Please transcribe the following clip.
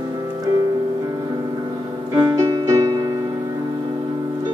(no speech)